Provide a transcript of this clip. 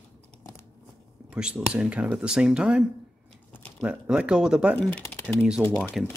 Push those in kind of at the same time. Let go of the button, and these will lock in.